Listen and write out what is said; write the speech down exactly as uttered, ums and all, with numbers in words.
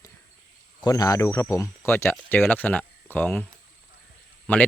ค้นหาดูครับผมก็จะเจอลักษณะของ เมล็ด